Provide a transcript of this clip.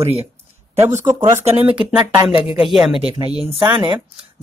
रही है, तब उसको क्रॉस करने में कितना टाइम लगेगा ये हमें देखना है। ये इंसान है।